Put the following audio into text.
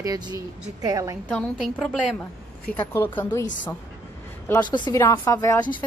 De tela, então não tem problema ficar colocando isso. É lógico que se virar uma favela, a gente vai